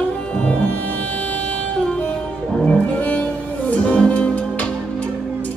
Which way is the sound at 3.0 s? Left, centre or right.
Left.